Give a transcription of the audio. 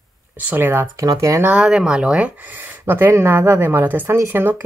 Soledad, que no tiene nada de malo, ¿eh? No tiene nada de malo. Te están diciendo que